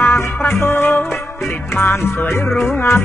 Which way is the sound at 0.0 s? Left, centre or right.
Left.